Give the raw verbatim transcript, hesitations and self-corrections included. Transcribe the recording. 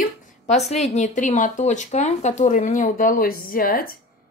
Последние три моточка, которые мне удалось взять.